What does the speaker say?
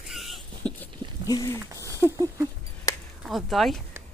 Oddaj.